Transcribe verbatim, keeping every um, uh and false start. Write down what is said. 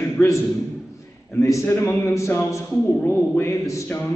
Risen, and they said among themselves, "Who will roll away the stone